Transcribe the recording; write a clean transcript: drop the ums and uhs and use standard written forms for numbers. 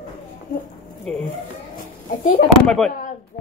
I think Oh, my butt.